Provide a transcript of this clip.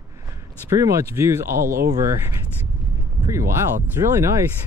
It's pretty much views all over. It's pretty wild. It's really nice.